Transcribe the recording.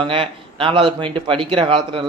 நாலாவது பாயிண்ட்டு, படிக்கிற காலத்தில்.